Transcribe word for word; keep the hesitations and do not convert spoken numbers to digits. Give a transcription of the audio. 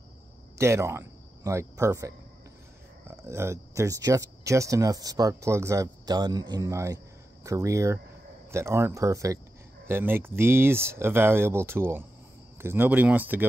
Dead on, like perfect. Uh, there's just, just enough spark plugs I've done in my career that aren't perfect that make these a valuable tool, because nobody wants to go.